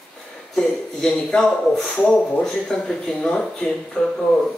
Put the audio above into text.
Και γενικά ο φόβος ήταν το κοινό και το